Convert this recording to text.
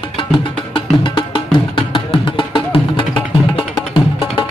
(no speech)